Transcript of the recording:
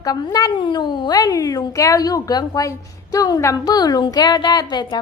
กำนันหนูเห็นลุงแก้วอยู่เครื่องไฟ จึงทำพรือลุงแก้วได้ไปท